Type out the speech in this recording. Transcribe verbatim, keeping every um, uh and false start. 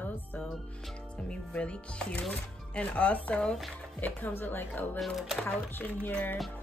So it's gonna be really cute. And also it comes with like a little pouch in here.